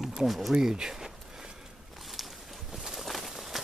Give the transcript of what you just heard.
Up on the ridge.